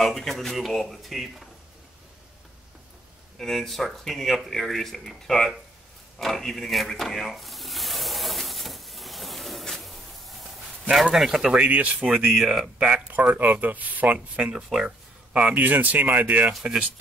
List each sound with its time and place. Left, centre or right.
0.0 s speech: centre
3.3 s speech: centre
6.1 s a sound: centre
11.1 s speech: centre
11.5 s speech: right
12.3 s speech: centre
12.7 s speech: right
14.5 s speech: centre
15.3 s speech: right